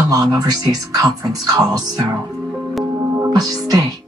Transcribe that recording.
Long overseas conference call, so let's just stay.